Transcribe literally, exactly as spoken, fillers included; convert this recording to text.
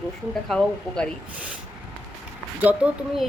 রসুনটা খাওয়া উপকারী। যত তুমি।